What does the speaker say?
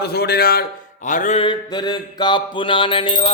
சூடினாள் அருள் திருக்காப்பு நான் அணிவார்.